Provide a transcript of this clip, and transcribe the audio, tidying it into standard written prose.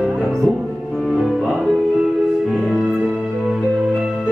Как будто во сне.